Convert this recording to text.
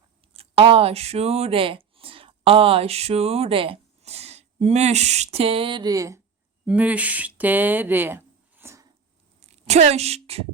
Aşure, aşure. Müşteri, müşteri. Köşk.